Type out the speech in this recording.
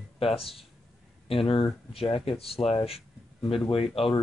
Best inner jacket slash midweight outer